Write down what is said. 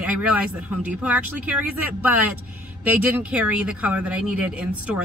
I realized that Home Depot actually carries it, but they didn't carry the color that I needed in store.